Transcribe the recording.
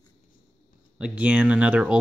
Again, another